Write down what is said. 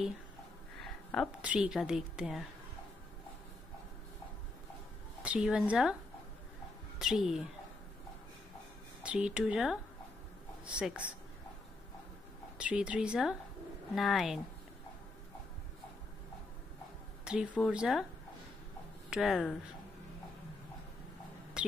अब 3 का देखते हैं। 3 1 जा 3, 3 2 जा 6, 3 3 जा 9, 3 4 जा 12।